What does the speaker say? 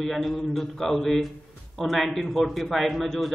यानी हिंदुत्व का उदय, और 1945 में जो।